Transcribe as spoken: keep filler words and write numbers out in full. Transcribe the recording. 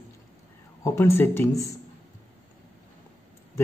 Open settings.